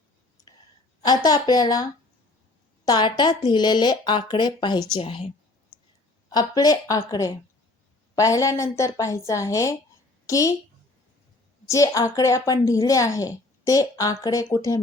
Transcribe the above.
आता आपल्याला ताटात लिहिलेले आकडे पाहायचे आहे. आपले आकडे पाहिल्यानंतर पाहायचं आहे की जे आकडे आपण लिहिले आहे ते आकडे कुठे.